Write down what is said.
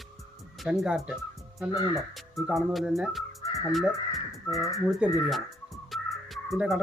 10 carrot നല്ല ഉണ്ടോ, ഈ കാണുന്ന പോലെ തന്നെ നല്ല മുഴുത്തൊരു ചെടിയാണ്. ഇതിന്റെ കളർ.